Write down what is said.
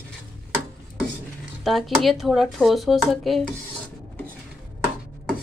ताकि ये थोड़ा ठोस हो सके।